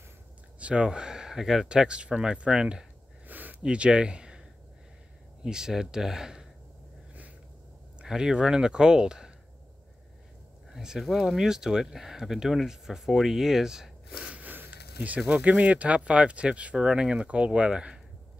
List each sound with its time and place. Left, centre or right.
0.6 s speech: right
1.7 s speech: centre
3.3 s a sound: right
3.6 s speech: centre
5.4 s speech: centre
8.0 s speech: centre
10.7 s speech: centre
14.2 s a sound: right
15.0 s speech: right